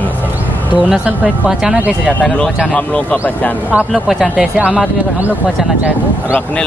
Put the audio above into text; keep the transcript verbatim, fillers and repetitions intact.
नस्ल। तो नस्ल को एक पहचाना कैसे जाता है? अगर हम लोग पहचाने हम लोगों का पहचान आप लोग पहचानते हैं, ऐसे आम आदमी अगर हम लोग पहचानना चाहे तो? रखने।